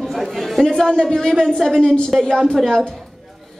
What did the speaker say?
And it's on the Bilibin 7-inch that Jan put out.